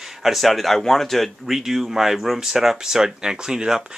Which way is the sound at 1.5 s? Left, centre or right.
Centre.